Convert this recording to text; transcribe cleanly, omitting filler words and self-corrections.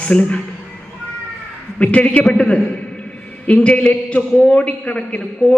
വിറ്റഴിക്കപ്പെട്ടത് ഇന്ത്യയിലെ ഏറ്റവും കോടിക്കണക്കിന്.